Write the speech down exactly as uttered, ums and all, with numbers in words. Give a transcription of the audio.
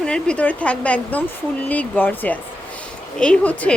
এর ভিতরে থাকবে একদম ফুললি গর্জিয়াস। এই হচ্ছে।